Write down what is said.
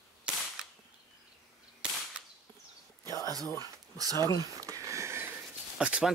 Ja, also ich muss sagen, auf